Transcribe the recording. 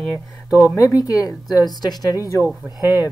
तो may be के stationery जो है।